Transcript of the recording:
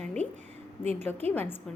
అండి. దీంట్లోకి 1 స్పూన్.